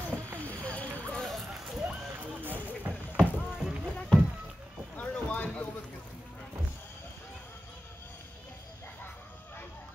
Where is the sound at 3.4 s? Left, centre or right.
Centre.